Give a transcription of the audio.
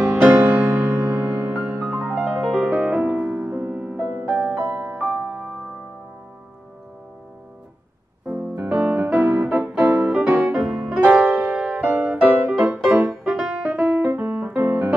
(no speech)